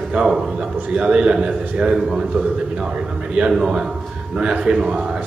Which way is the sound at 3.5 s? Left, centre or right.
Centre.